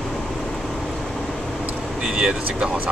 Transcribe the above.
呢啲嘢都值得學習。